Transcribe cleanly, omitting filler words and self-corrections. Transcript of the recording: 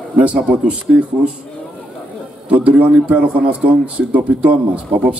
Μέσα από τους στίχους των τριών υπέροχων αυτών συντοπιτών μας που απόψε.